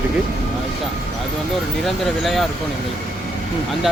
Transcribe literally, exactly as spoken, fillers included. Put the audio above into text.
இருக்கு. அதுதான், அது வந்து ஒரு நிரந்தர விலையாக இருக்கும் எங்களுக்கு. அந்த.